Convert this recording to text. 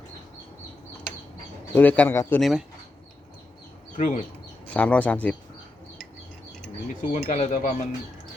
ตัวเดียวกันกับตัวนี้ไหม เครื่องเลย 330 มีสู้กันเลยแต่ว่ามัน